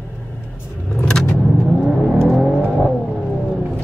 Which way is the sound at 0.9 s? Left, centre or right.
Centre.